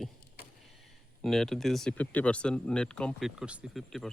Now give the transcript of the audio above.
Net দিয়েছি, 50% net complete করছি, 50।